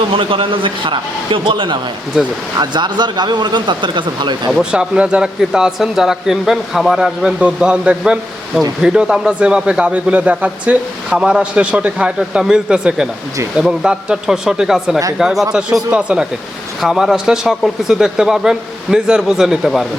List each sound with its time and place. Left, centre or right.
0.2 s speech: right
2.6 s speech: right
4.5 s a man's voice: centre
16.8 s a man's voice: centre